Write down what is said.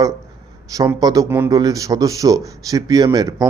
সম্পাদক মণ্ডলীর সদস্য সিপিএমের।